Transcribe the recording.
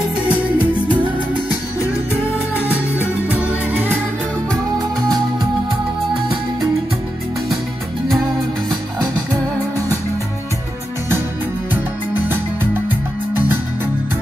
In this world, where a girl loves a boy and a boy loves a girl.